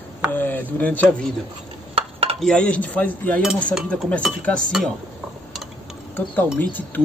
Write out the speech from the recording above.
Durante a vida. E aí a gente faz, e aí a nossa vida começa a ficar assim, ó, totalmente